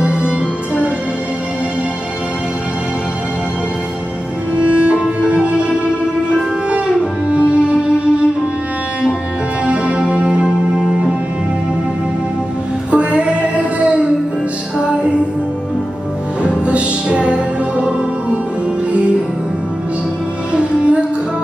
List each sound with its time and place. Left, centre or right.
5.3 s music: right
9.7 s music: right
12.9 s music: right
16.4 s music: right